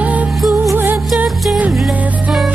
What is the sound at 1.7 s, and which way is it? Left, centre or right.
Music, centre.